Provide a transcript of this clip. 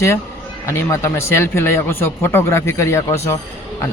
છે અને એમાં તમે સેલ્ફી લઈ શકો છો, ફોટોગ્રાફી કરી શકો છો. અને.